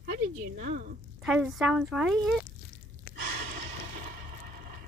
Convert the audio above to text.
How did you know? Because it sounds right.